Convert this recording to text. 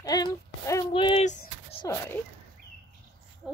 Where's, sorry.